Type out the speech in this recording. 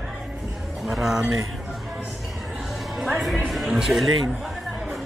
Marami. Ano si Elaine?